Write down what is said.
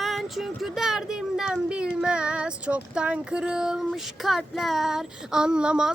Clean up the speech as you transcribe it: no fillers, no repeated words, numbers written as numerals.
Çünkü derdimden bilmez. Çoktan kırılmış kalpler anlamaz.